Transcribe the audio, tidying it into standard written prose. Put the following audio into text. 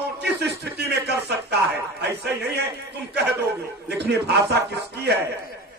किस स्थिति में कर सकता है। ऐसे ही नहीं है तुम कह दोगे, लेकिन ये भाषा किसकी है?